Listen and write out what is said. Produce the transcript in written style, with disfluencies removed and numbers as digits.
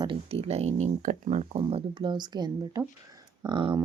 ರೀತಿ lining cut ಮಾಡ್ಕೊಬೋದು ಬ್ಲೌಸ್ಗೆ ಅಂದ್ಬಿಟ್ಟು.